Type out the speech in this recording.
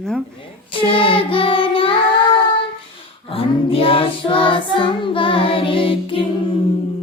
രക്ഷകനായി അന്ത്യശ്വാസം വരയ്ക്കും.